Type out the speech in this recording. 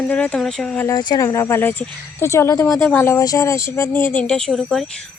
বন্ধুরা, তোমরা সবাই ভালো আছো আর আমরাও ভালো আছি। তো চলো তোমাদের ভালোবাসা আর আশীর্বাদ নিয়ে দিনটা শুরু করি।